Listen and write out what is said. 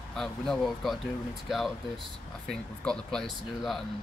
We know what we've got to do. We need to get out of this. I think we've got the players to do that, and